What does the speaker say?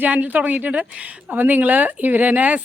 Channel തുടങ്ങിയിട്ടുണ്ട്. അപ്പം നിങ്ങൾ ഇവരെന്നെ.